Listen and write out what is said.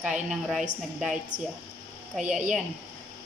Kain ng rice, nag-diet siya. Kaya yan.